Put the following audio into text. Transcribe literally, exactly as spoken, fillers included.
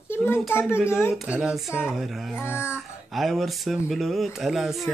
ይሞታል ብሎ ጠላት ሲያወራ፣ አይወርስም ብሎ ጠላት።